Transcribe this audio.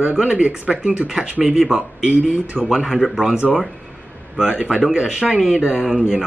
We're going to be expecting to catch maybe about 80 to 100 Bronzor, but if I don't get a shiny, then